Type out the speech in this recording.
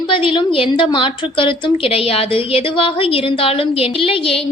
என்பதிலும் எந்த மாற்று கருத்தும் கிடையாது. எதுவாக இருந்தாலும் இல்லையே.